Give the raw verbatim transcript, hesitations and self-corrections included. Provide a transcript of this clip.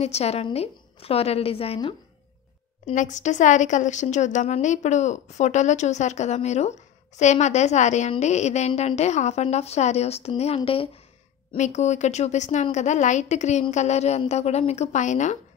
ఇచ్చారండి, floral design. Next sari collection చూద్దామండి. ఇప్పుడు ఫోటోలో చూసారు కదా మీరు, సేమ్ అదే శారీ అండి. ఇదేంటంటే half and half sari వస్తుంది. అంటే మీకు ఇక్కడ చూపిస్తున్నాను కదా, light green colour అంతా కూడా మీకు పైన.